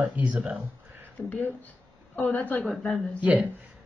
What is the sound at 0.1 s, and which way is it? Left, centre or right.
Speech, centre.